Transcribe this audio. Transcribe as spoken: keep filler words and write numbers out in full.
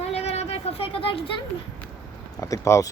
Sizlerle beraber kafeye kadar gidelim mi? Artık pause.